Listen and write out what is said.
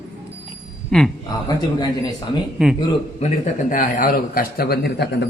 ಪಂಚಮುಖಿ ಆಂಜನೇಯ ಸ್ವಾಮಿ. ಇವರು ಬಂದಿರತಕ್ಕಂತ ಯಾವ ಕಷ್ಟ ಬಂದಿರತಕ್ಕಂಥ.